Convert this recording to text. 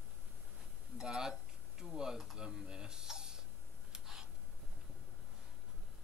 That was a miss.